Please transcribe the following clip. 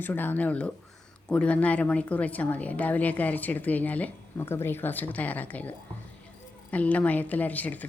ചൂടാവുന്നേ ഉള്ളൂ. കൂടി വന്നാൽ അരമണിക്കൂർ വെച്ചാൽ മതി. രാവിലെയൊക്കെ അരച്ചെടുത്ത് കഴിഞ്ഞാൽ നമുക്ക് ബ്രേക്ക്ഫാസ്റ്റൊക്കെ തയ്യാറാക്കാം. ഇത് നല്ല മയത്തിൽ അരച്ചെടുത്തിട്ടുണ്ട്.